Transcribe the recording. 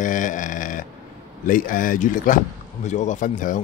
閱歷啦，咁去做一個分享。